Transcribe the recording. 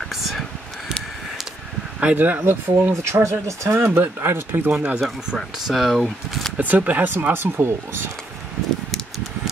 I did not look for one with a Charizard this time, but I just picked the one that was out in front. So let's hope it has some awesome pulls.